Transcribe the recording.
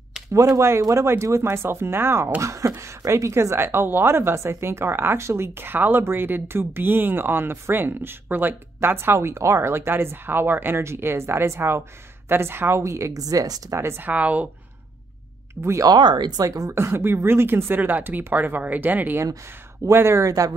What do I do with myself now? Right? Because a lot of us, I think, are actually calibrated to being on the fringe. We're like, that's how we are. Like, that is how our energy is. That is how we exist. That is how we are. It's like we really consider that to be part of our identity. And whether that